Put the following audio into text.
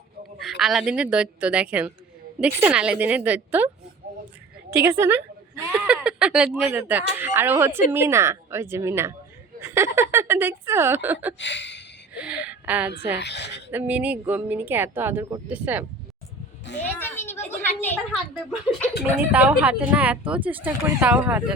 আলাদিনের দৈত্য দেখেন, দেখছেন আলাদিনের দৈত্য? ঠিক আছে না? আলাদিনের দৈত্য। আর ও হচ্ছে মিনা, ওই যে মিনা, দেখছো? আচ্ছা, তো মিনিকে এত আদর করতেছে। মিনি তাও হাঁটে না, এত চেষ্টা করি তাও হাঁটে।